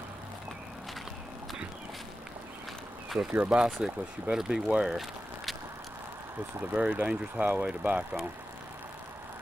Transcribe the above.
So if you're a bicyclist, you better beware. This is a very dangerous highway to bike on.